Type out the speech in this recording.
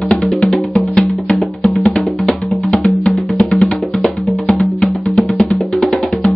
(no speech)